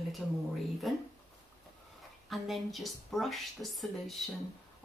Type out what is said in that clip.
A little more even, and then just brush the solution.